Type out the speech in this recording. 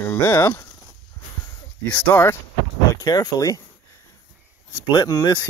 And then you start by carefully splitting this